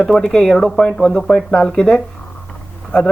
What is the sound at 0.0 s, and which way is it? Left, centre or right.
Speech, centre.